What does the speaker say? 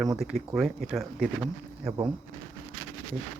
মধ্যে ক্লিক করে এটা দিয়ে দিলাম এবং।